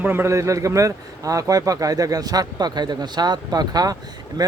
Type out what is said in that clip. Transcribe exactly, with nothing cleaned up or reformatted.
Metal আপনার কয় পাখা? এই দেখেন সাত পাখা, এই দেখেন সাত পাখা।